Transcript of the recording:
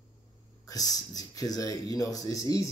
Cause you know, it's easy.